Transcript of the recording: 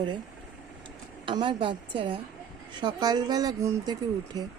আমার বাচ্চারা সকালবেলা ঘুম থেকে উঠে।